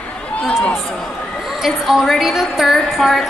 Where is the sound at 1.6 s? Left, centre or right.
Centre.